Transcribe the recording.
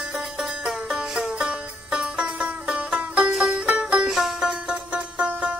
(no speech)